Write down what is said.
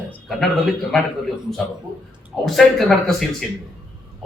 ಕನ್ನಡದಲ್ಲಿ, ಕರ್ನಾಟಕದಲ್ಲಿ ಫಿಲ್ಮ್ಸ್ ಆಗಬೇಕು. ಔಟ್ಸೈಡ್ ಕರ್ನಾಟಕ ಸೇಲ್ಸ್ ಏನಿದೆ?